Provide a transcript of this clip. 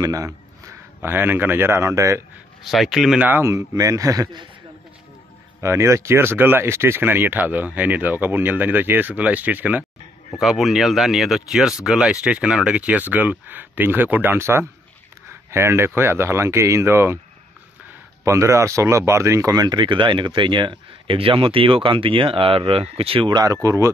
ᱢᱮᱱᱟᱜᱼᱟ᱾ ᱦᱮᱸ, ᱱᱚᱝᱠᱟ ᱱᱟᱡᱟᱨᱟ᱾ ᱱᱚᱰᱮ ᱥᱟᱭᱠᱮᱞ ᱢᱮᱱᱟᱜᱼᱟ᱾ ᱢᱮᱱ ᱱᱤᱭᱟᱹ ᱫᱚ ᱪᱤᱭᱟᱨᱥ ᱜᱟᱨᱞ ᱟᱜ ᱥᱴᱮᱡᱽ ᱠᱟᱱᱟ ᱱᱤᱭᱟᱹ ᱴᱷᱟᱜ ᱫᱚ᱾ ᱦᱮᱸ, ᱱᱤᱭᱟᱹ ᱫᱚ ᱚᱠᱟ ᱵᱚᱱ ᱧᱮᱞ ᱮᱫᱟ, ᱱᱤᱭᱟᱹ ᱫᱚ ᱪᱤᱭᱟᱨᱥ ᱜᱟᱨᱞ ᱟᱜ ᱥᱴᱮᱡᱽ ᱠᱟᱱᱟ᱾ ᱚᱠᱟ ᱵᱚᱱ ᱧᱮᱞ ᱮᱫᱟ, ᱱᱤᱭᱟᱹ ᱫᱚ ᱪᱤᱭᱟᱨᱥ ᱜᱟᱨᱞ ᱟᱜ ᱥᱴᱮᱡᱽ ᱠᱟᱱᱟ᱾ ᱱᱚᱰᱮ ᱜᱮ ᱪᱤᱭᱟᱨᱥ ᱜᱟᱨᱞ ᱛᱮᱦᱮᱧ ᱠᱷᱚᱡ ᱠᱚ ᱰᱟᱱᱥᱟ᱾ ᱦᱮᱸ, ᱚᱸᱰᱮ ᱠᱷᱚᱡ᱾ ᱟᱫᱚ ᱦᱟᱞᱟᱝᱠᱤ ᱤᱧ ᱫᱚ 15 ᱟᱨ 16 ᱵᱟᱨ ᱫᱤᱱᱤᱧ ᱠᱚᱢᱮᱱᱴᱨᱤ ᱠᱮᱫᱟ᱾ ᱤᱱᱟᱹ ᱠᱟᱛᱮ ᱤᱧᱟᱹᱜ ᱮᱠᱡᱟᱢ ᱦᱚᱸ ᱛᱤᱭᱳᱜᱚᱜ ᱠᱟᱱ ᱛᱤᱧᱟᱹ ᱟᱨ ᱠᱤᱪᱷᱩ ᱚᱲᱟᱜ ᱨᱮᱠᱚ ᱨᱩᱣᱟᱹᱜ᱾